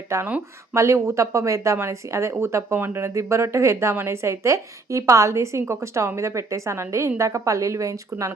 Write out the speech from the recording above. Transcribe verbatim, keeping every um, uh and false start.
పెట్టాను. మళ్ళీ ఊతప్పం వేద్దామనేసి, అదే ఊతప్పం అంటున్నా, దిబ్బ రొట్టె వేద్దామనేసి అయితే ఈ పాలు తీసి ఇంకొక స్టవ్ మీద పెట్టేశానండి. ఇందాక పల్లీలు వేయించుకున్నాను.